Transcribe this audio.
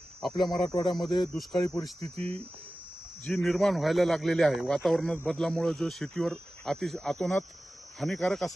आपल्या मराठवाड्यामध्ये दुष्काळी परिस्थिती जी निर्माण व्हायला लागलेली आहे, वातावरणात बदलामुळे जो शेतीवर अतोनात हानिकारक असा.